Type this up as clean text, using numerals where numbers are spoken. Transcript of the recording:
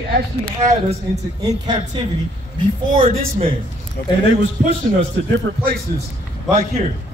Actually had us in captivity before this man. Okay. And they was pushing us to different places, like here.